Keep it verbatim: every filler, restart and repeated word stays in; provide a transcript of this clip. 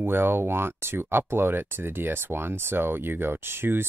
Will want to upload it to the D S one, so you go choose.